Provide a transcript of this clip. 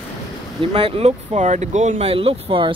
You might look far, the goal might look far.